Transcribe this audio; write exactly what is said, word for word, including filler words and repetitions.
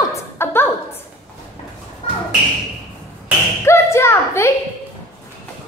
A boat. Good job, Vic.